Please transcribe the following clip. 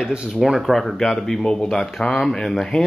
This is Warner Crocker, GottaBeMobile.com, and the